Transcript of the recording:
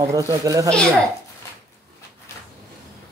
अकेले खा लिया।